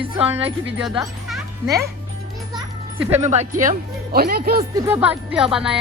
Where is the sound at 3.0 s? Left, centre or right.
Centre.